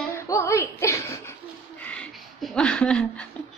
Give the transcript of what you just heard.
Uy!